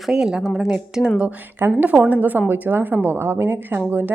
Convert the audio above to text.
അല്ല, നമ്മുടെ നെറ്റിനെന്തോ കണ്ണന്റെ ഫോണിനെന്തോ സംഭവിച്ചു, അതാണ് സംഭവം. അപ്പോൾ പിന്നെ ശംഖുവിന്റെ